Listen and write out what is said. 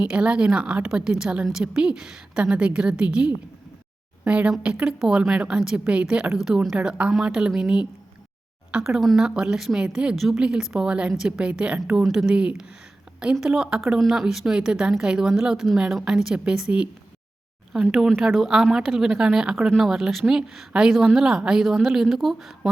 ఎలాగైనా ఆట పట్టించాలని చెప్పి తన దగ్గర దిగి, మేడం ఎక్కడికి పోవాలి మేడం అని చెప్పి అయితే అడుగుతూ ఉంటాడు. ఆ మాటలు విని అక్కడ ఉన్న వరలక్ష్మి అయితే జూబ్లీ హిల్స్ పోవాలి అని చెప్పి అయితే అంటూ ఉంటుంది. ఇంతలో అక్కడ ఉన్న విష్ణు అయితే దానికి 500 అవుతుంది మేడం అని చెప్పేసి అంటూ ఉంటాడు. ఆ మాటలు వినగానే అక్కడున్న వరలక్ష్మి 500 500 ఎందుకు?